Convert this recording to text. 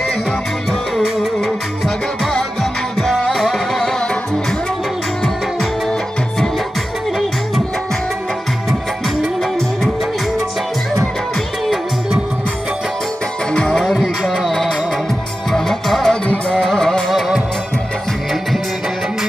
దేహములో సగభాగముగా. నారిగా సహకారిగా స్త్రీని నిర్మించినాడు దేవుడు. నారిగా సహకారిగా స్త్రీని.